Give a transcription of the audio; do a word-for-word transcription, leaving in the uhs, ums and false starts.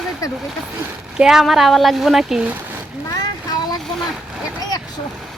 ঢুকাইতেছি। কে আমার আবার লাগবো নাকি? না, খাওয়া লাগবো না, এটাই একশো।